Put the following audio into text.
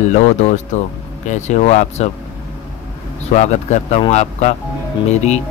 Hello दोस्तों, कैसे हो आप सब। स्वागत करता हूं आपका मेरी।